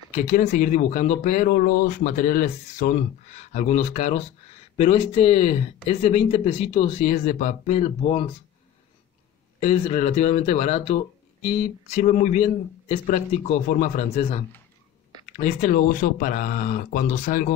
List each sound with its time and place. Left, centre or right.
0.1 s speech: left
9.6 s speech: left